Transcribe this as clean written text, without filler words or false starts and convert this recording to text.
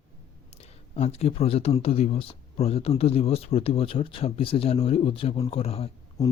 আজকে প্রজাতন্ত্র দিবস। প্রজাতন্ত্র দিবস প্রতি বছর 26শে জানুয়ারি উদযাপন করা হয়।